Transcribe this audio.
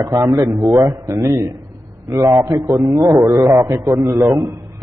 ความเล่นหัวนี่ หลอกให้คนโง่หลอกให้คนหลง